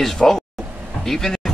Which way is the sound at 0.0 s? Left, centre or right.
Centre.